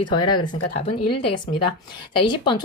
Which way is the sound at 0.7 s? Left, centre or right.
Centre.